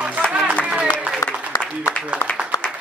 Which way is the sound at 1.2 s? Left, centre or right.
Left.